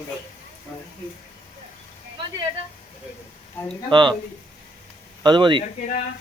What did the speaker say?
ആ, അത് മതി.